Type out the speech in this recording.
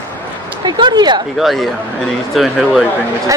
He got here. He got here, and he's doing hula hooping, which is